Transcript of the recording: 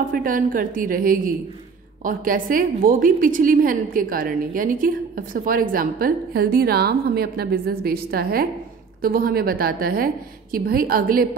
Profit earn करती रहेगी। और कैसे? वो भी पिछली मेहनत के कारण ही। यानी कि फॉर एग्जांपल हल्दीराम हमें अपना बिजनेस बेचता है तो वो हमें बताता है कि भाई अगले